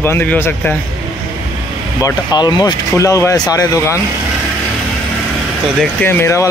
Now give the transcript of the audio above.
बंद भी हो सकता है, बट ऑलमोस्ट खुला हुआ है सारे दुकान। तो देखते हैं मेरा वाला।